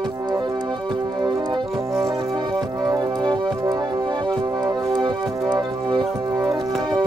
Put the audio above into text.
(no speech)